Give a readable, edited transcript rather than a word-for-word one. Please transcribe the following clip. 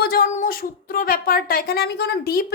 জন্মসূত্র ব্যাপারটা, এখানে আমি কোনো ডিপ।